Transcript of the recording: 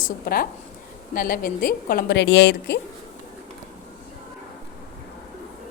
சூப்பராக நல்லா வெந்து குழம்பு ரெடியாக இருக்குது.